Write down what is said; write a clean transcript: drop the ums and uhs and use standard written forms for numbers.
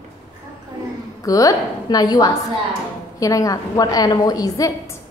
Crocodile. Good. Now you ask. Hiền Anh ask, what animal is it?